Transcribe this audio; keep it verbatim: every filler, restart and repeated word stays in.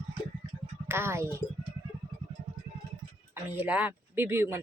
काय आम्ही हिला बीबी म्हणतो.